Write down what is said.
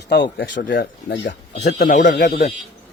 তাও 100 টাকা নাগা। আচ্ছা না, উঠেন গায়ে উঠেন।